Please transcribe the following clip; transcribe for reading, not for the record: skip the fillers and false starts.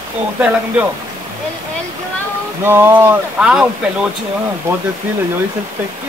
¿O usted la cambió? Él llevaba un No. Ah, un peluche. Vos decirle, yo hice el pequeño.